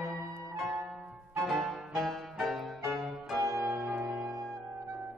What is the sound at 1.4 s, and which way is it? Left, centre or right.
Music, centre.